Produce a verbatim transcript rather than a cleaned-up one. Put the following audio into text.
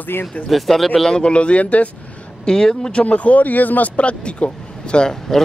Dientes, de estarle pelando con los dientes, y es mucho mejor y es más práctico. O sea,